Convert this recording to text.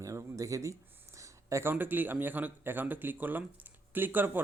আমি দেখে দিই। অ্যাকাউন্টে ক্লিক, আমি এখন অ্যাকাউন্টে ক্লিক করলাম। ক্লিক করার পর।